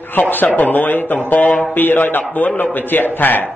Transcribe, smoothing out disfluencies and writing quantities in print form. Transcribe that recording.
66 ទំព័រ214 លោកបញ្ជាក់ថា។